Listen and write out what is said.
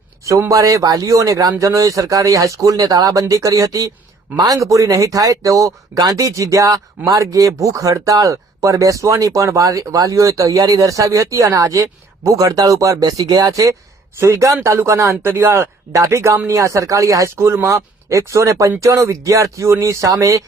સોમવારે વાલીઓ અને ગ્રામજનોએ સરકારી હાઈસ્કૂલને તાળાબંધી કરી હતી. માંગ પૂરી નહીં થાય તો ગાંધી ચિંધ્યા માર્ગે ભૂખ હડતાળ પર બેસવાની પણ વાલીઓએ તૈયારી દર્શાવી હતી અને આજે ભૂખ હડતાળ ઉપર બેસી ગયા છે. સુઈગામ તાલુકાના અંતરિયાળ ડાભી ગામની આ સરકારી હાઈસ્કૂલમાં 195 વિદ્યાર્થીઓની સામે.